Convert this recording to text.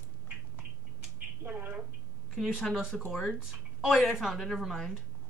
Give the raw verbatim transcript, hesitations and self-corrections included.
No. Can you send us the coords? Oh wait, I found it. Never mind.